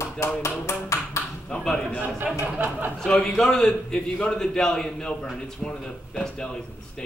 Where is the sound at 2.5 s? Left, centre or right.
Right.